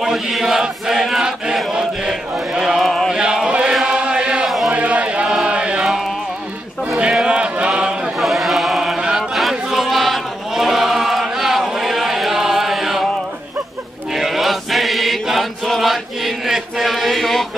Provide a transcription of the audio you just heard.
Podívat se na toho ja, ja, ja, ja, ja, ja, ja. Chtěla tam do rána tancovat, hojána, hoja, ja, ja. Chtělo se jí tancovat, nechtěli ju.